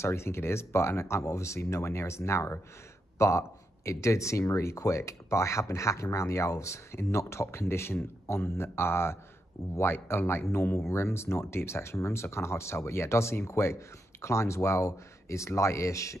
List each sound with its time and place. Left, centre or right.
0.0 s speech: left